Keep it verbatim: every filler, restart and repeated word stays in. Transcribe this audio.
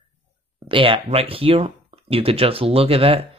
Yeah, right here, you could just look at that.